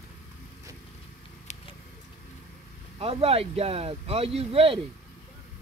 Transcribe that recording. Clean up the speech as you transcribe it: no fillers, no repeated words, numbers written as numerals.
All right, guys, are you ready?